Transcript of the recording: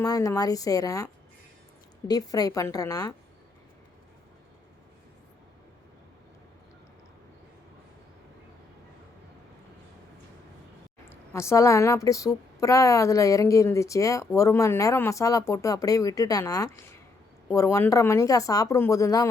இந்த மாதிரி செய்கிறேன், டீப் ஃப்ரை பண்ணுறேன்னா. மசாலாலாம் அப்படியே சூப்பராக அதில் இறங்கி இருந்துச்சு. 1 மணி நேரம் மசாலா போட்டு அப்படியே விட்டுட்டேன்னா ஒரு 1:30 மணிக்கு சாப்பிடும்போது தான்.